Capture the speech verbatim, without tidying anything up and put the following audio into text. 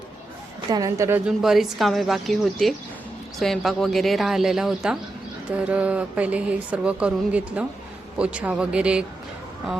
त्यानंतर अजून बरीच कामे बाकी होती, स्वयंपाक वगैरे राहिलेला होता. तर पहिले हे सर्व करून घेतलं, पोछा वगैरे.